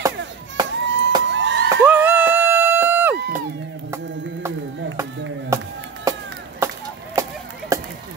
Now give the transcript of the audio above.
Woo! Big hand for the Greater Marching Band.